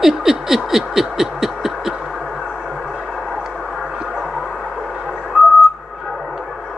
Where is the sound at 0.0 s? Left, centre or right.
Centre.